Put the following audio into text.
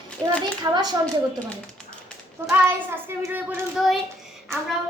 এভাবেই খাবার সঞ্চয় করতে পারে। তো গাইস, আজকের ভিডিও এই পর্যন্তই। আমরা।